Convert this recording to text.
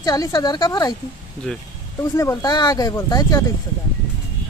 40,000 का भराई थी जी। तो उसने बोलता है आ गए, बोलता है 40,000।